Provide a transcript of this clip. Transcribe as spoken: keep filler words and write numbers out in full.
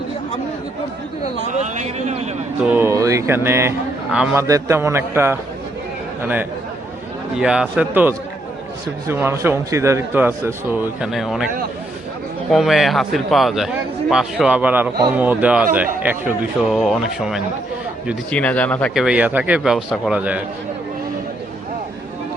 তো এইখানে আমাদের তেমন একটা মানে ইয়া আছে, তো কিছু কিছু মানুষের অংশীদারিত্ব আছে, সো এখানে অনেক কমে হাসিল পাওয়া যায়, পাঁচশো, আবার আরো কমও দেওয়া যায়, একশো দুইশো অনেক সময় যদি চিনা জানা থাকে বা ইয়া থাকে ব্যবস্থা করা যায় আর কি।